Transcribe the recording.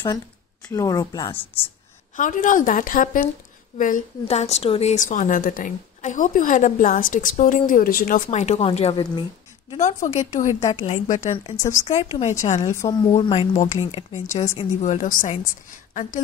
One, chloroplasts. How did all that happen? Well, that story is for another time. I hope you had a blast exploring the origin of mitochondria with me. Do not forget to hit that like button and subscribe to my channel for more mind-boggling adventures in the world of science. Until